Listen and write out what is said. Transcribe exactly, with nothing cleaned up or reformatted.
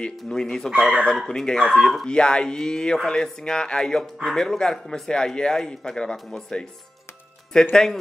No início eu não tava gravando com ninguém ao vivo. E aí eu falei assim, ah, aí o primeiro lugar que eu comecei a ir é aí pra gravar com vocês. Você tem